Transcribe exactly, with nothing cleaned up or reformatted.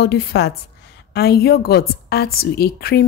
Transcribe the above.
Healthy fat and yogurt add to a creamy.